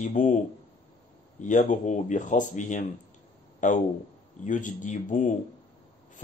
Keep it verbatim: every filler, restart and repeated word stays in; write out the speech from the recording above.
يبغوا بخصبهم أو يجدبوا.